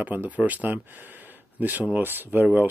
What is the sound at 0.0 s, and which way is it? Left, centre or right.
Speech, right.